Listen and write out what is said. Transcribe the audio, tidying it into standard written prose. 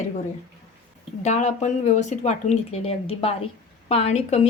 करूया. डाळ आपण व्यवस्थित वाटून घेतलेली आहे, अगदी बारीक, पाणी कमी.